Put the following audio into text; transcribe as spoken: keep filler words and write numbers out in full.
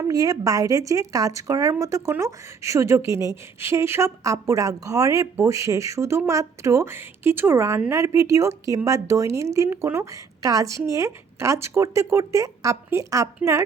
সামলিয়ে বাইরে যেয়ে কাজ করার মতো কোনো সুযোগই নেই। সেই সব আপুরা ঘরে বসে শুধুমাত্র কিছু রান্নার ভিডিও কিংবা দৈনন্দিন কোনো কাজ নিয়ে কাজ করতে করতে আপনি আপনার।